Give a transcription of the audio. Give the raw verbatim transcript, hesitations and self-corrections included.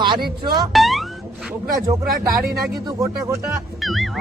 મારી જ છો. કોકના છોકરા ટાળી નાખી તું ખોટા ખોટા.